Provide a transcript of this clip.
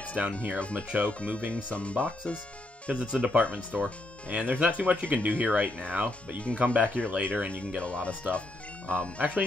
Down here of Machoke moving some boxes, because it's a department store. And there's not too much you can do here right now, but you can come back here later and you can get a lot of stuff. Actually,